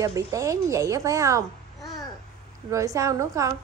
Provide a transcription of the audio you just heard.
Bị té như vậy á phải không? Rồi sao nữa con?